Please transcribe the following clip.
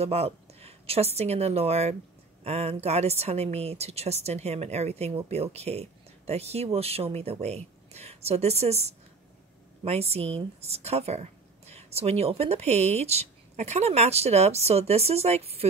About trusting in the Lord, and God is telling me to trust in Him and everything will be okay, that He will show me the way. So this is my zine's cover. So when you open the page, I kind of matched it up. So this is like fruit.